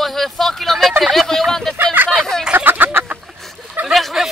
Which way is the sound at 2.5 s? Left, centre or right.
Right.